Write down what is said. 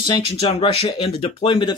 Sanctions on Russia and the deployment of